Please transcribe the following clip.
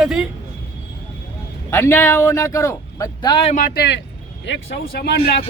નથી. અન્યાય આવો ના કરો, બધા માટે એક સૌ સમાન રાખો.